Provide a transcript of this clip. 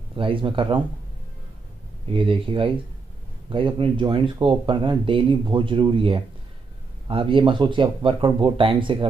Guys मैं कर रहा हूँ, ये देखिए गाइस अपने जॉइंट्स को ओपन करना डेली बहुत ज़रूरी है। आप ये मत सोचिए आप वर्कआउट बहुत टाइम से कर।